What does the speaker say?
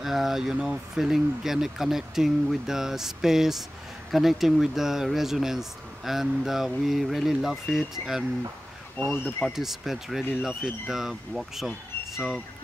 You know, feeling, connecting with the space, connecting with the resonance, and we really love it, and all the participants really love it, the workshop. So.